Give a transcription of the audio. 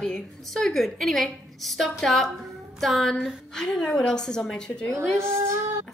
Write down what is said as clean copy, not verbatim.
So good. Anyway, stocked up, done. I don't know what else is on my to-do list.